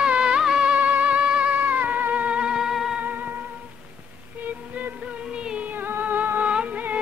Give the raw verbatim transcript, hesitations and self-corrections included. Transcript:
इस दुनिया में।